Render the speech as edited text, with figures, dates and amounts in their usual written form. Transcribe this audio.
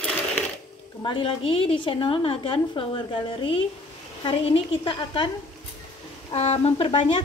Kembali lagi di channel Nagan Flower Gallery. Hari ini kita akan memperbanyak